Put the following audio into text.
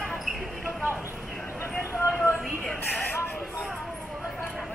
11点。